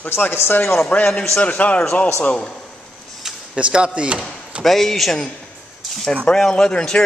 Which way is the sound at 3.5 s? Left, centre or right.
Right.